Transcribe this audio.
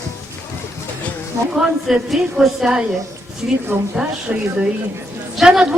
Віконце тихо сяє світлом першої зорі. Вже на.